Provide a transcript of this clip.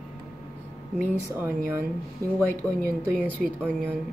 Minced onion. Yung white onion to, yung sweet onion.